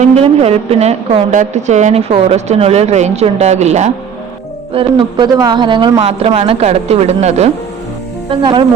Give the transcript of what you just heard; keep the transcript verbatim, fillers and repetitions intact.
എന്തെങ്കിലും ഹെൽപ്പിന് കോണ്ടാക്ട് ചെയ്യാൻ ഈ ഫോറസ്റ്റിനുള്ളിൽ റേഞ്ച് ഉണ്ടാകില്ല. വെറും മുപ്പത് വാഹനങ്ങൾ മാത്രമാണ് കടത്തിവിടുന്നത്. അപ്പം നമ്മൾ.